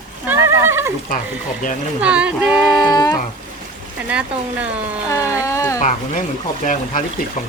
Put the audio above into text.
น่ารักอะ ดูปากเป็นขอบแดงนะเหมือนทาลิปสติกดูปาก หันหน้าตรงหน่อย ดูปากมันแม่งเหมือนขอบแดงเหมือนทาลิปสติกสอง